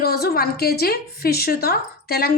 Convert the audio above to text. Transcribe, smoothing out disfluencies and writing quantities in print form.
ఈరోజు 1 kg ఫిష్తో తెలంగాణ.